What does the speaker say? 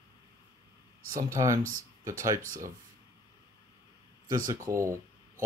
Sometimes the types of physical